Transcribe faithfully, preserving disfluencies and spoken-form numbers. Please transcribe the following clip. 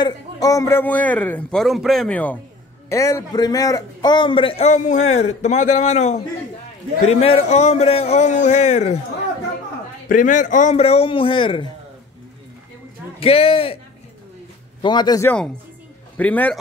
Hombre o mujer, por un premio. El primer hombre o mujer. Tomate la mano. Primer hombre o mujer. Primer hombre o mujer. Que, con atención. Primer